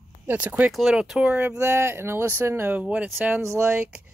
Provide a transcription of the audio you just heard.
That's a quick little tour of that and a listen of what it sounds like.